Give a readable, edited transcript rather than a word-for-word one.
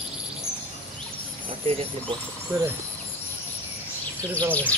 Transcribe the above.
আর তুই দেখলে বসে। করে। করে।